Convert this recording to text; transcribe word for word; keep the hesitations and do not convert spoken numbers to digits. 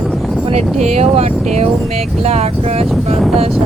মানে ঢেউ আর ঢেউ, মেঘলা আকাশ, বাতাস।